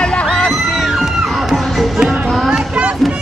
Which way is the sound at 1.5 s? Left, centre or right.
Centre.